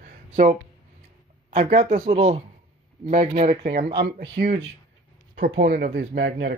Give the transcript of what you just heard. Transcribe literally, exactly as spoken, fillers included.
So I've got this little magnetic thing. I'm, I'm a huge proponent of these magnetic.